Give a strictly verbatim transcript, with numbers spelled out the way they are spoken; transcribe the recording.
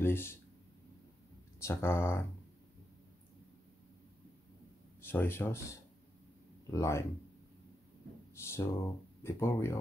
Tsaka soy sauce, lime. So before we